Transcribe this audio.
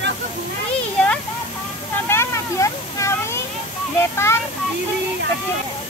Iya. Sampean Madiun, Ngawi, Blitar, Kediri.